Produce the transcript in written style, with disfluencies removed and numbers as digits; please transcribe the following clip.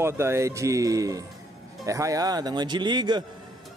Roda é raiada, não é de liga.